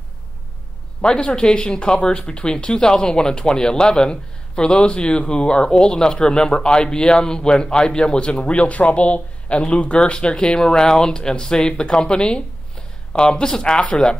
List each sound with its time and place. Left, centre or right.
1.0 s speech: left
9.9 s speech: left